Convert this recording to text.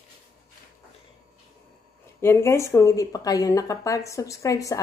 Yan guys, kung hindi pa kayo nakapag-subscribe sa